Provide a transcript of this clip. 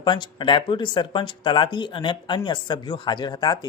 સરપંચ, deputy સરપંચ, તલાટી અને અન્ય સભ્યો હાજર હતા.